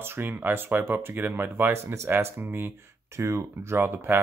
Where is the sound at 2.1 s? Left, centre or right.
Right.